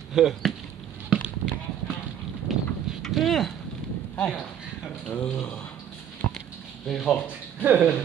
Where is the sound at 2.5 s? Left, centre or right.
Centre.